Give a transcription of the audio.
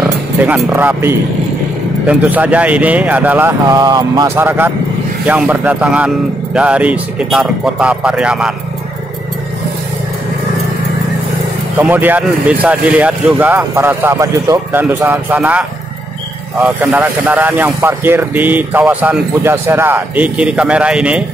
Dengan rapi. Tentu saja ini adalah masyarakat yang berdatangan dari sekitar Kota Pariaman. Kemudian bisa dilihat juga para sahabat YouTube dan dusana-dusana, kendaraan-kendaraan yang parkir di kawasan Pujasera di kiri kamera ini.